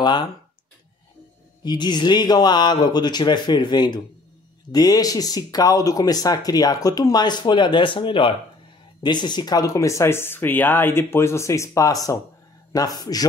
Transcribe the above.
Lá e desligam a água quando estiver fervendo. Deixe esse caldo começar a criar. Quanto mais folha dessa, melhor. Deixe esse caldo começar a esfriar e depois vocês passam.